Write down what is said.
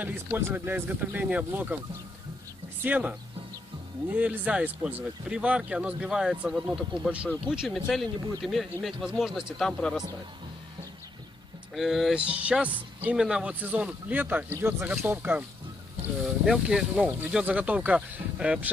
Использовать для изготовления блоков сена нельзя использовать. При варке оно сбивается в одну такую большую кучу, мицелий не будет иметь возможности там прорастать. Сейчас именно вот сезон лета идет заготовка идет заготовка.